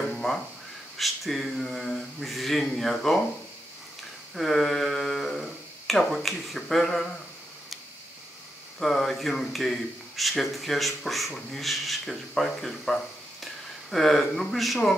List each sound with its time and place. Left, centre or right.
0.1 s a sound: centre
0.9 s speech: centre
4.4 s speech: centre
8.7 s speech: centre